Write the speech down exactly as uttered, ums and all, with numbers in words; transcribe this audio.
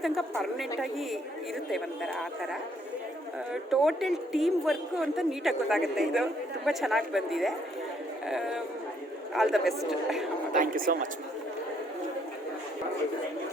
ತನಕ ಪರ್ಮನೆಂಟಾಗಿ ಇರುತ್ತೆ ಒಂಥರ ಆ ಥರ. Total team work ಅಂತ ನೀಟಾಗಿ ಗೊತ್ತಾಗುತ್ತೆ. ಇದು ತುಂಬ ಚೆನ್ನಾಗಿ ಬಂದಿದೆ. All the best. Thank you so much.